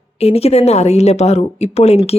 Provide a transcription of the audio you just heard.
എനിക്ക് തന്നെ അറിയില്ല പാറു, ഇപ്പോൾ എനിക്ക്.